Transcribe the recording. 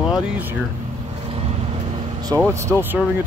A lot easier. So it's still serving its